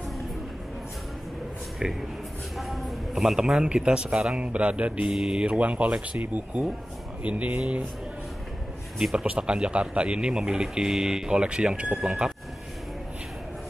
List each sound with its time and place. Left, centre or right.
1.8 s speech: centre
5.1 s speech: centre
9.1 s speech: centre